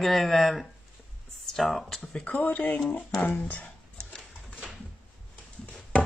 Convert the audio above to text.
Going to start recording and.